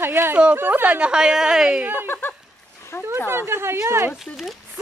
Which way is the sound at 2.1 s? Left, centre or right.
Left.